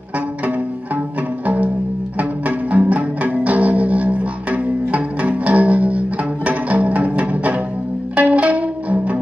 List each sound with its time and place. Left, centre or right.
1.4 s music: right